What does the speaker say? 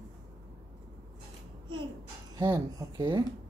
Hen. Hen, okay.